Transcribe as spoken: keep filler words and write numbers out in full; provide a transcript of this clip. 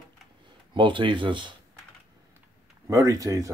Maltesers. Murray Teaser.